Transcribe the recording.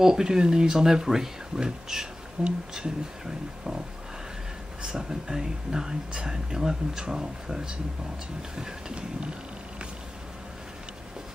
Won't be doing these on every ridge. 1, 2, 3, 4, 7, 8, 9, 10, 11, 12, 13, 14, 15.